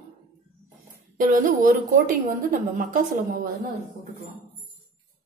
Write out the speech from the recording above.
இதில் வந்து ஒரு கோட்டிங் வந்து நம்ம மக்காசோள மாவு வந்து அதில் போட்டுக்கலாம்.